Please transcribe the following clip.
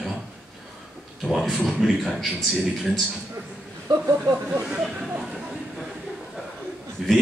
Ja, da waren die Fluchtmöglichkeiten schon sehr begrenzt.